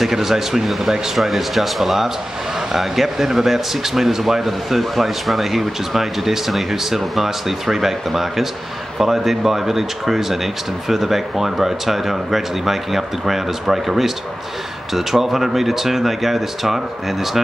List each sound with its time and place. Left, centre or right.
0.0 s speech: centre